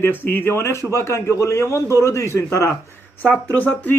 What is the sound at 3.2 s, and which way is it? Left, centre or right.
Speech, left.